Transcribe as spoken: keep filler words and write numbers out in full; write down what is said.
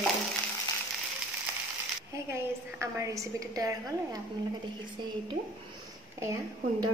Hey guys, আমাৰ ৰেচিপিটো তৈয়াৰ হ'ল। আপোনালোকে দেখিছে এইটো, এয়া সুন্দৰ।